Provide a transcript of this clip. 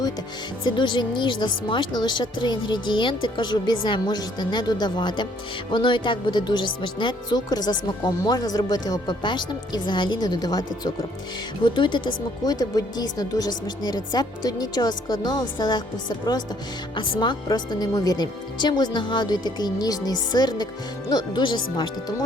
Це дуже ніжно, смачно, лише три інгредієнти, кажу, бізе можете не додавати. Воно і так буде дуже смачне, цукор за смаком. Можна зробити його пепешним і взагалі не додавати цукру. Готуйте та смакуйте, бо дійсно дуже смачний рецепт. Тут нічого складного, все легко, все просто, а смак просто неймовірний. Чимось нагадує такий ніжний сирник, ну дуже смачно. Тому